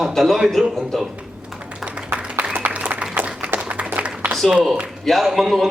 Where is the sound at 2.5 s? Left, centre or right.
Right.